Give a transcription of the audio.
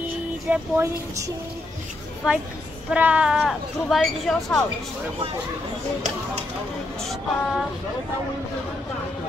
E depois a gente vai pro Vale dos Dinossauros. A gente tá.